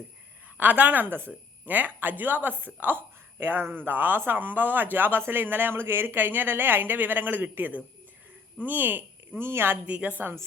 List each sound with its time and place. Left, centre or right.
0.5 s a woman's voice: right
9.4 s speech: right
9.8 s a woman's voice: right